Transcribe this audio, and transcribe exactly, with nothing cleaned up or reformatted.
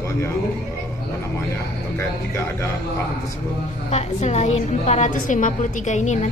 Yang apa namanya terkait jika ada hal tersebut. Pak, selain empat ratus lima puluh tiga ini.